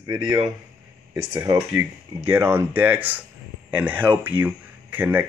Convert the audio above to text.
Video is to help you get on DEX and help you connect.